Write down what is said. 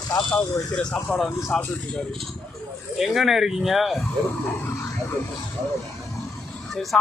தாத்தாவுக்கு வைக்கிற சாப்பாடை வந்து சாப்பிட்டுட்டு இருக்காரு. எங்கண்ணே இருக்கீங்க? சரி.